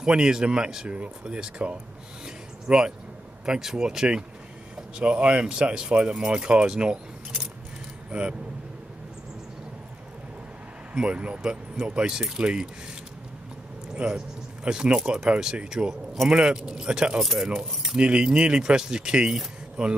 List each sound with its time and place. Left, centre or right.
0.0 s speech: centre
2.2 s a sound: centre
3.4 s speech: centre
11.0 s speech: right
13.9 s speech: right
17.3 s speech: centre
17.9 s speech: centre